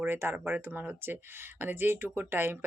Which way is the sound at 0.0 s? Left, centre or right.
Right.